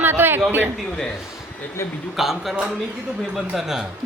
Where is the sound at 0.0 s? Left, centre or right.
Right.